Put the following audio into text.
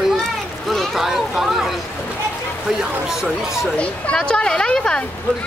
去嗰度帶你去游水水。嗱，再嚟啦，呢份。我哋。